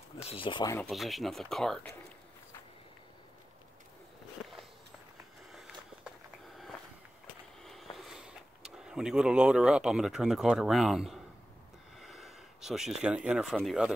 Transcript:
This is the final position of the cart. When you go to load her up, I'm going to turn the cart around so she's going to enter from the other